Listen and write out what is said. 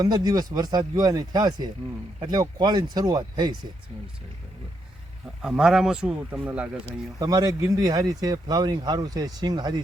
15 દિવસ વરસાદ ગયો અને થયા છે, એટલે કોળીની શરૂઆત થઈ છે. બરાબર. અમારામાં શું તમને લાગે છે અહીંયા? તમારે ગ્રીનરી સારી છે, ફ્લાવરિંગ સારું છે, સિંગ સારી.